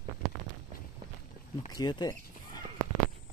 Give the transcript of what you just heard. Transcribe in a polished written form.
Nu kieu teh.